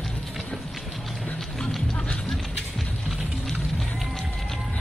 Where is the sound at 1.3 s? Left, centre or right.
Centre.